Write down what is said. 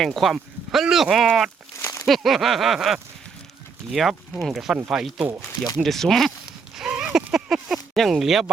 ห่งความฮัลลือหอด เหยียบได้ฟันไฟโตเหยียบมันได้สุม ยังเหลีย